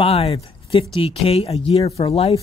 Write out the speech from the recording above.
5, 50K a year for life.